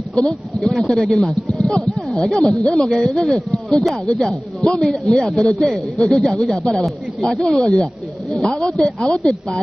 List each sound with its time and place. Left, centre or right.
0.6 s a man's voice: centre
7.8 s a sound: centre
8.7 s speech: centre